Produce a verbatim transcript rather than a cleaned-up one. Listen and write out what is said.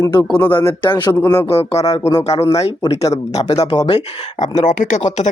কিন্তু কোনো ধরনের টেনশন কোনো করার কোনো কারণ নাই, পরীক্ষা ধাপে ধাপে হবে, আপনার অপেক্ষা করতে।